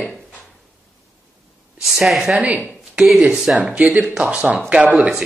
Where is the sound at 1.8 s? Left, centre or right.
Centre.